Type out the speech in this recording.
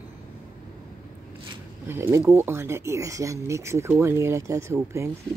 And let me go on the ears. The next little one here that has opened. See